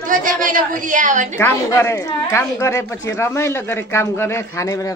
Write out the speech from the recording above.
काम गरेपछि रमाइलो गरी काम गर्ने, खाने बेला।